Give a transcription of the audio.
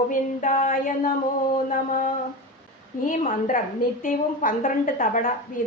ഗോവിന്ദായ നമോ നമ. ഈ മന്ത്രം നിത്യവും 12 തവണ.